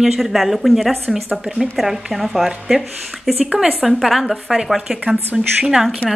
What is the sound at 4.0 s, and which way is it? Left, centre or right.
Speech, centre.